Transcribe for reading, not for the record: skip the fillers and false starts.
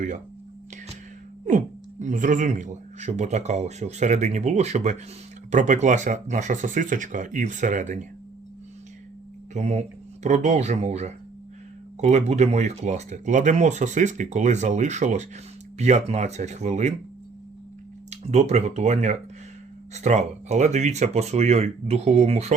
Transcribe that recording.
Я. Ну, зрозуміло, щоб отака ось всередині було, щоб пропеклася наша сосисочка і всередині. Тому продовжимо вже, коли будемо їх класти. Кладемо сосиски, коли залишилось 15 хвилин до приготування страви. Але дивіться по своєму духовому.